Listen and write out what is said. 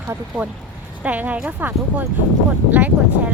ค่ะทุกคน แต่ยังไงก็ฝากทุกคนกดไลค์กดแชร์